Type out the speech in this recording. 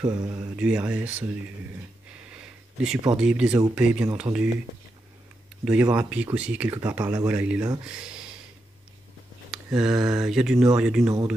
Du RS, des supports DIP, des AOP bien entendu. Il doit y avoir un pic aussi quelque part par là, voilà, il est là. Il y a du Nord, il y a du NAND,